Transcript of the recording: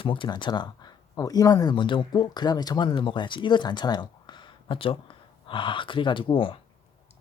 먹진 않잖아. 이 마늘을 먼저 먹고 그 다음에 저 마늘을 먹어야지 이러지 않잖아요. 맞죠? 아, 그래가지고.